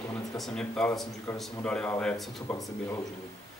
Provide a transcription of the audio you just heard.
Hnedka se mě ptal, já jsem říkal, že jsem ho dal já, ale jak se to pak seběhlo, už nevím.